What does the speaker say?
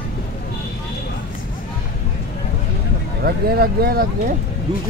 रख दे रख दे रख दे।